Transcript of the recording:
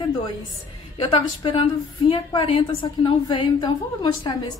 42. Eu tava esperando vir a 40, só que não veio, então vou mostrar mesmo.